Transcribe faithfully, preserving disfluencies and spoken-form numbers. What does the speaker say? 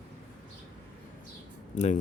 หนึ่ง